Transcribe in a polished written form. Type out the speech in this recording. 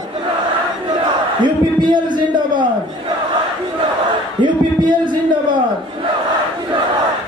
UPPL Zindabad, UPPL Zindabad.